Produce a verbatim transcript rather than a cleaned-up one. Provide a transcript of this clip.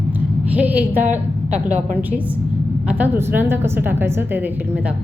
हे एकदा टाकलं आपण चीज. आता दुसऱ्यांदा कसं टाकायचं ते देखील मी दाखवते.